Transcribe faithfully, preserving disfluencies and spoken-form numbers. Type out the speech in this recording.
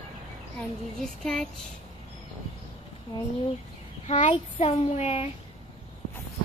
And you just catch and you hide somewhere.